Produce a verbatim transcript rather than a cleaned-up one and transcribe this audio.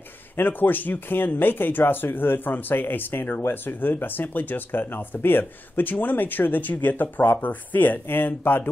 And of course, you can make a dry suit hood from, say, a standard wetsuit hood by simply just cutting off the bib. But you want to make sure that you get the proper fit. And by doing